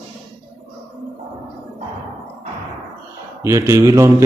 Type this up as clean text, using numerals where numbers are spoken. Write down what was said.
ये TV loan के।